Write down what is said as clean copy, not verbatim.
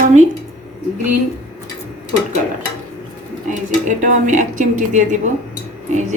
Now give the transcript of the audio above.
আমি green food colour, এই যে এটাও আমি এক চিমটি দিয়ে দিব। এই যে।